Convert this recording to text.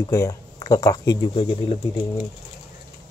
Juga ya, ke kaki juga jadi lebih dingin.